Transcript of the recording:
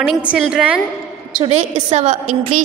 Morning children. Today is our English.